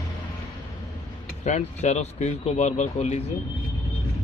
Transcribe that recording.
Friends, चारों screws को बार बार खोल लीजिए।